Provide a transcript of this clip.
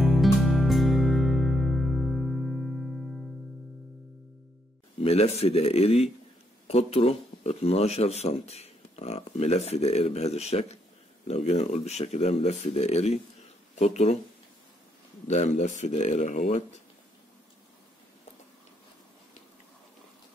ملف دائري قطرة 12 سنتي. ملف دائري بهذا الشكل. لو جينا نقول بالشكل ده ملف دائري قطرة، ده ملف دائري اهوت.